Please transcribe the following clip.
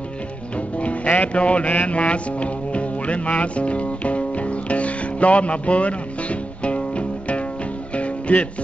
I'm happy all in my soul, in my soul. Lord, my burden gets.